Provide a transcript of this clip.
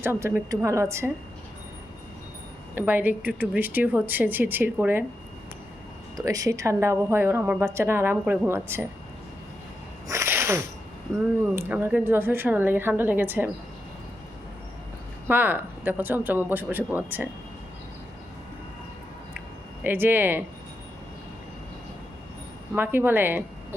চমচম একটু ভালো আছে। বাইরে একটু একটু বৃষ্টিও হচ্ছে ঝিরঝির করে। তো সেই ঠান্ডা আবহাওয়ায় ওরা আমার বাচ্চারা আরাম করে ঘুমাচ্ছে। আমার কিন্তু যথেষ্ট ঠান্ডা লেগেছে। মা দেখো চমচম বসে বসে ঘুমাচ্ছে। এই যে মা কি বলে?